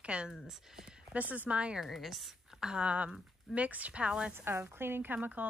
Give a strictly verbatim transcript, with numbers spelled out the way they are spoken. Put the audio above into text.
Missus Meyer's, um, mixed pallets of cleaning chemicals.